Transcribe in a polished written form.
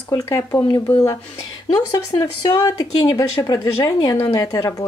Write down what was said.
Насколько я помню, было. Ну, собственно, все. Такие небольшие продвижения, но на этой работе.